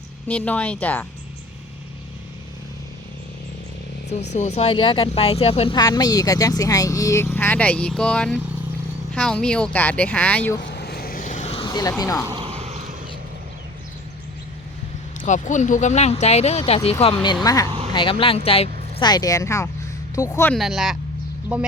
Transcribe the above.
นิดหน่อยจ้ะ สู้ๆ ซอยเหลือกันไป เทื่อเพิ่นผ่านมาอีกก็จั่งสิให้อีก หาได้อีกก่อน เฮามีโอกาสได้หาอยู่ นี่ล่ะพี่น้อง ขอบคุณทุกกำลังใจเด้อจ้ะ ที่คอมเมนต์มาให้กำลังใจชายแดนเฮาทุกคนนั่นละ บ่แม